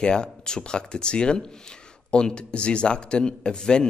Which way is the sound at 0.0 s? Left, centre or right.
Centre.